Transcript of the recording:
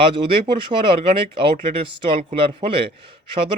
আজ উদয়পুর শহরে organic আউটলেটের stall খোলার ফলে সাধারণ।